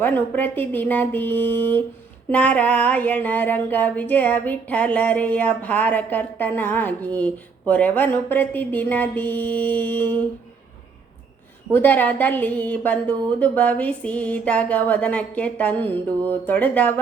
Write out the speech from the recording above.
ಪ್ರತಿದಿನದಿ. ನಾರಾಯಣ ರಂಗ ವಿಜಯ ವಿಠಲರೆಯ ಭಾರಕರ್ತನಾಗಿ ಪೊರೆವನು ಪ್ರತಿದಿನದಿ. ಉದರದಲ್ಲಿ ಬಂದು ಉದ್ಭವಿಸಿದಾಗ ವದನಕ್ಕೆ ತಂದು ತೊಡೆದವ.